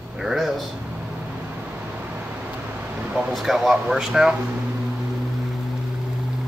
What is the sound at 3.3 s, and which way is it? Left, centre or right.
Speech, centre.